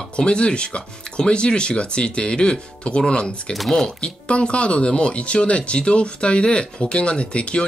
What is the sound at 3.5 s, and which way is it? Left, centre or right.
Speech, centre.